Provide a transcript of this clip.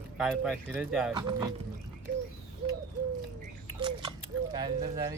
કાલ પાછી રજા આવશે બીજની. કાલ રજા.